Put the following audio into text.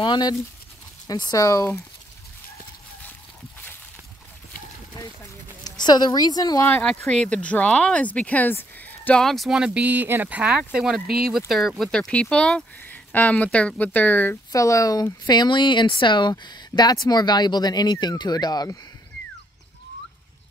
Wanted. And so the reason why I create the draw is because dogs want to be in a pack. They want to be with their people, with their fellow family. And so that's more valuable than anything to a dog.